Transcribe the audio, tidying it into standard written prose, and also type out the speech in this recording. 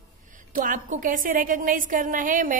तो आपको कैसे रिकॉग्नाइज करना है?